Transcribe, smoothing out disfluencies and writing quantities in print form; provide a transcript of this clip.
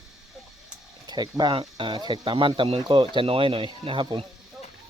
แขกบ้างแขกต่างบ้านต่างเมืองก็จะน้อยหน่อยนะครับผม